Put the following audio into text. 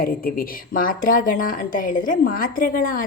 ಕರಿತೀವಿ. ಮಾತ್ರಾಗಣ ಅಂತ ಹೇಳಿದ್ರೆ ಮಾತ್ರೆಗಳ.